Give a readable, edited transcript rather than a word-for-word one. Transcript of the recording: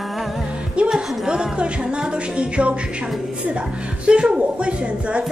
因为很多的课程呢都是一周只上一次的，所以说我会选择。